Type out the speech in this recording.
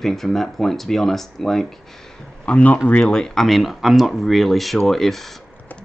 From that point, to be honest. Like, I'm not really sure if